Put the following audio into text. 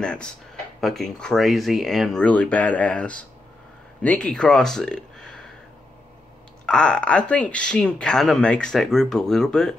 That's fucking crazy and really badass. Nikki Cross, I think she kind of makes that group a little bit.